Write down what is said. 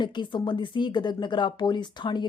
ಸಂಬಂಧಿಸಿ ಗದಗ ನಗರ ಪೊಲೀಸ್ ಠಾಣೆಯಲ್ಲಿ.